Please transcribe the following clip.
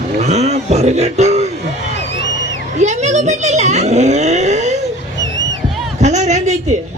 ನಾ ಬರ್ಗೆಟ್ಟ. ಎಮ್ಮೆಗೂ ಬಿಡ್ಲಿಲ್ಲ. ಕಲರ್ ಹೆಂಗೈತಿ?